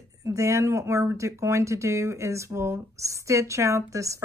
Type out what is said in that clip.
Then what we're going to do is we'll stitch out this